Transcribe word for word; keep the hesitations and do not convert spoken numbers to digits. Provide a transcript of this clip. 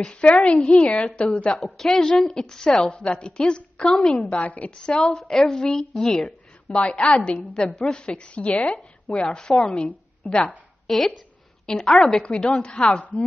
Referring here to the occasion itself, that it is coming back itself every year. By adding the prefix ye, we are forming the it. In Arabic, we don't have.